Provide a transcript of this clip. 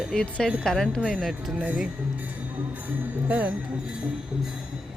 ఇటు side current పోయినట్టున్నది కదంతా.